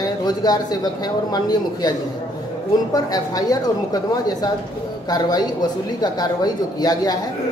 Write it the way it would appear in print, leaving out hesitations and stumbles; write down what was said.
रोजगार सेवक हैं और माननीय मुखिया जी हैं, उन पर एफआईआर और मुकदमा जैसा कार्रवाई, वसूली का कार्रवाई जो किया गया है।